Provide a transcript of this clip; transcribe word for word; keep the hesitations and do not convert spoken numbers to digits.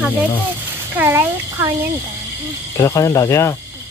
Cái lấy khó nhân đó. Cái khó nhân đó thế à?